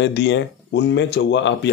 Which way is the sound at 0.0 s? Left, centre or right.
Left.